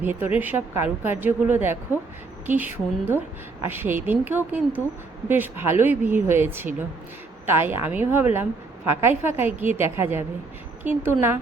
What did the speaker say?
ভেতরের সব কারুকার্যগুলো দেখো কি সুন্দর। আর সেই দিনকেও কিন্তু বেশ ভালোই ভিড় হয়েছিল। তাই আমি ভাবলাম ফাঁকায় ফাঁকায় গিয়ে দেখা যাবে, কিন্তু না।